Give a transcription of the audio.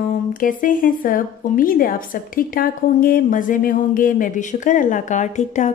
कैसे हैं सब? उम्मीद है आप सब ठीक ठाक होंगे, मज़े में होंगे। मैं भी शुक्र अल्लाह का ठीक ठाक।